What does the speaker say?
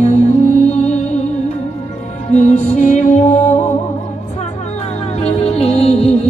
你是我灿烂的。